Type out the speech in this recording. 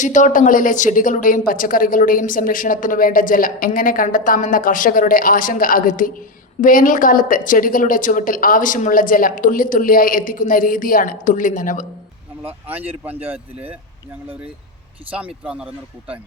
കൃഷിത്തോട്ടങ്ങളിലെ ചെടികളുടെയും പച്ചക്കറികളുടെയും സംരക്ഷണത്തിനു വേണ്ട ജലം എങ്ങനെ കണ്ടെത്താമെന്ന കർഷകരുടെ ആശങ്ക അകറ്റി വേനൽക്കാലത്ത് ചെടികളുടെ ചുവട്ടിൽ ആവശ്യമുള്ള ജലം തുള്ളിത്തുള്ളിയായി എത്തിക്കുന്ന രീതിയാണ് തുള്ളി നനവ്. നമ്മൾ ആയഞ്ചേരി പഞ്ചായത്തിൽ ഞങ്ങളൊരു കിസാൻ മിത്ര എന്ന് പറയുന്നൊരു കൂട്ടായ്മ.